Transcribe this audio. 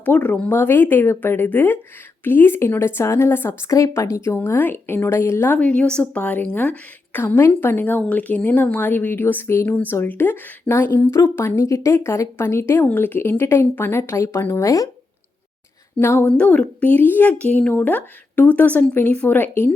Support ரொம்பவே தேவைப்படுது. Please என்னோடய சேனலை சப்ஸ்கிரைப் பண்ணிக்கோங்க. என்னோடய எல்லா வீடியோஸும் பாருங்கள். கமெண்ட் பண்ணுங்கள் உங்களுக்கு என்னென்ன மாதிரி வீடியோஸ் வேணும்னு சொல்லிட்டு. நான் இம்ப்ரூவ் பண்ணிக்கிட்டே கரெக்ட் பண்ணிகிட்டே உங்களுக்கு என்டர்டெயின் பண்ண ட்ரை பண்ணுவேன். நான் வந்து ஒரு பெரிய கெயினோட 2024 எண்ட்.